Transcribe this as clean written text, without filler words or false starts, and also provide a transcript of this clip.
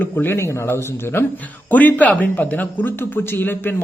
நீங்கள் நடவு செஞ்சிடணும். குறிப்பு அப்படின்னு பார்த்தீங்கன்னா குருத்து பூச்சி இலைப்பேன்.